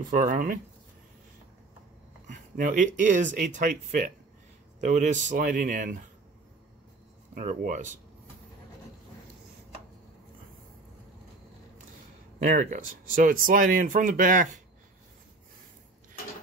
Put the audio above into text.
Far on me. Now it is a tight fit, though it is sliding in, or it was. There it goes. So it's sliding in from the back.